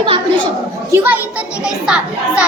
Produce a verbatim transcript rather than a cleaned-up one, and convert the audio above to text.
वापरू शकतो किंवा इतर जे काही सा.